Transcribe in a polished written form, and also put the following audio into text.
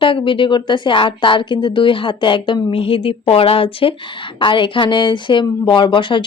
Video করতেছে। আর তার কিন্তু দুই হাতে একদম মেহেদি পরা আছে। আর এখানে সে বর বসার।